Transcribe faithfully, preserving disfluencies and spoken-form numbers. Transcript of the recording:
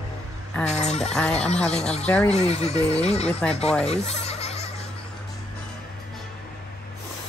And I am having a very lazy day with my boys.